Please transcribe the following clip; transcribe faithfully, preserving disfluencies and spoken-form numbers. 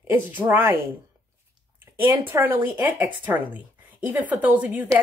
It's drying internally and externally. Even for those of you that